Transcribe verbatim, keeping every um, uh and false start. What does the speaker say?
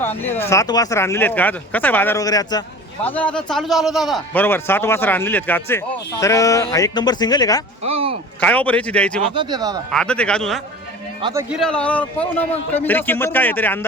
सात वासर आणलेले आहेत का आज? कसा आहे बाजार वगैरे आजचा? बाजार आता चालू झालो दादा. बरोबर, सात वासर आणलेले आहेत का आजचे? हो, सात. तर हा एक नंबर सिंगल आहे का? हो हो. काय ऑफर याची द्यायची मग? आता ते दादा. आदत आहे का अजून हा? आता गिरायला आल्यावर पाहू ना मग कमी जास्त करू तरी किंमत काय आहे तरी अंदाज?